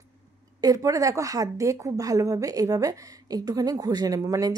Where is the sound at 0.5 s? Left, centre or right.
Right.